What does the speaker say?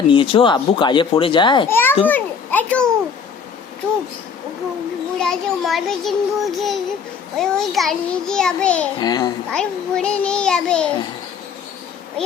নিয়েছো, আব্বু কাজে পড়ে যায় তুমি। একটু চুপ, বুড়াকে মারবে কিন্তু, ওই গাড়ি নিয়ে যাবে। হ্যাঁ। গাড়ি ভরে নিয়ে যাবে।